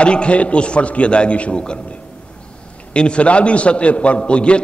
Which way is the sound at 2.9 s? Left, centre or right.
Left.